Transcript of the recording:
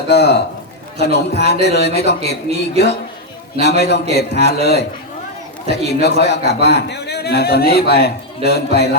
ก็ขนมทานได้เลยไม่ต้องเก็บมีเยอะ นะไม่ต้องเก็บทานเลย ถ้าอิ่มแล้วค่อยเอากลับบ้านนะตอนนี้ไปเดินไป